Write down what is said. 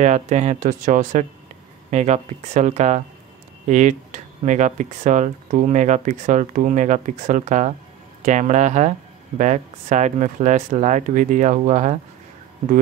आते हैं तो 64 मेगापिक्सल का 8 megapixel, 2 megapixel, 2 megapixel का कैमरा है। बैक साइड में फ्लैश लाइट भी दिया हुआ है।